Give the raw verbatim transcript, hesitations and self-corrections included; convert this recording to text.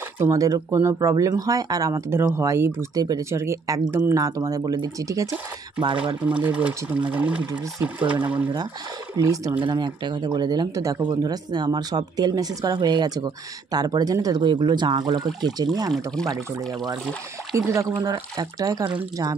তোমাদের কোনো প্রবলেম হয় আর আমাদেরও হয়ই, বুঝতেই পেরেছো আর কি। একদম না তোমাদের বলে দিচ্ছি, ঠিক আছে? বারবার তোমাদের বলছি, তোমরা যেন ভিডিওটি স্কিপ করবে না বন্ধুরা, প্লিজ। তোমাদের আমি একটাই কথা বলে দিলাম। তো দেখো বন্ধুরা, আমার সব তেল ম্যাসেজ করা হয়ে গেছে গো। তারপরে জানো তো দেখো এগুলো জামাগুলোকে কেচে নিয়ে আমি তখন বাড়ি চলে যাবো আর কি। কিন্তু দেখো বন্ধুরা, একটাই কারণ জামা।